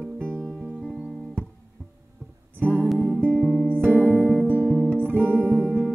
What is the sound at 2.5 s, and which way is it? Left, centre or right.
Music, right.